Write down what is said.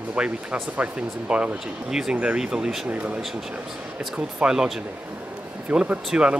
The way we classify things in biology using their evolutionary relationships. It's called phylogeny. If you want to put two animals